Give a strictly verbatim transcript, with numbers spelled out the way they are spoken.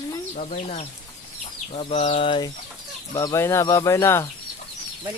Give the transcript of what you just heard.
Bye-bye na. Bye-bye. Bye-bye na, bye-bye na.